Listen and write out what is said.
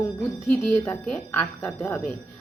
বুদ্ধি দিয়ে তাকে আটকাতে হবে।